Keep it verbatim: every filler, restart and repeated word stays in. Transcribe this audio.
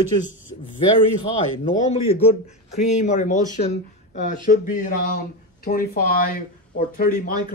Which is very high. Normally a good cream or emulsion uh, should be around twenty-five or thirty microns.